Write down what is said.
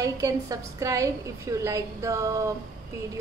Like and subscribe if you like the video.